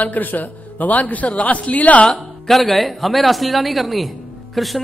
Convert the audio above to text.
भगवान कृष्ण रासलीला कर गए, हमें रासलीला नहीं करनी है। कृष्ण।